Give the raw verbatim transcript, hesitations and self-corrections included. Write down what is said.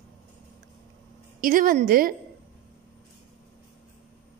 இது வந்து.